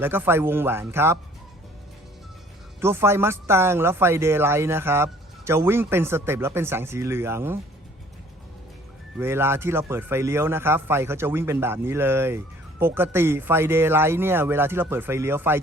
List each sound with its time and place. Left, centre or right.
0.0 s speech: centre
2.8 s speech: centre
9.1 s speech: centre